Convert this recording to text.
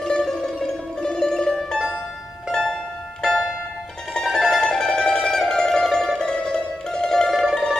(no speech)